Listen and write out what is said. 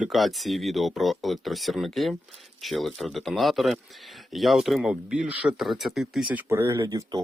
Публікації відео про електросірники чи електродетонатори я отримав більше 30 тисяч переглядів.